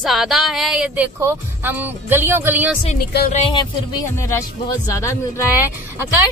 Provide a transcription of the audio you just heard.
ज्यादा है। ये देखो, हम गलियों गलियों से निकल रहे हैं, फिर भी हमें रश बहुत ज्यादा मिल रहा है। आकाश।